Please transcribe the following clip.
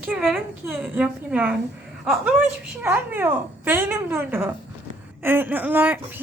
Fikir verin ki yapayım yani. Aklıma hiçbir şey gelmiyor. Beynim durdu. Evet, notlar.